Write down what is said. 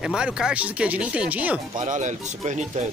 É Mario Kart do quê? De Nintendinho? Paralelo, de Super Nintendo.